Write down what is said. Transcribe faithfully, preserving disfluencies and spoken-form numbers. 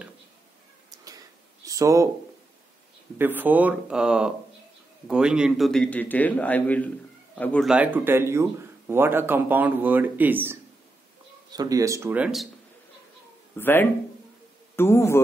So before uh, going into the detail, I will I would like to tell you what a compound word is. So dear students, when two words